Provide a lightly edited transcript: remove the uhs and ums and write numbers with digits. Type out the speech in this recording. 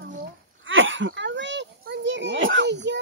Ah oui, on dirait des yeux.